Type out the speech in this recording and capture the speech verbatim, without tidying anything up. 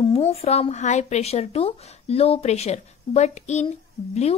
Move from high pressure to low pressure, but in blue.